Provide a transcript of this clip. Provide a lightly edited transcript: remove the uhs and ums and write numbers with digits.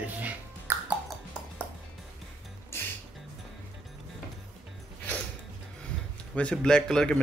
वैसे black colour के।